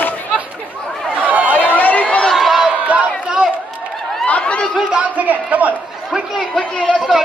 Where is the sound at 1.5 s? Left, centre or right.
Left.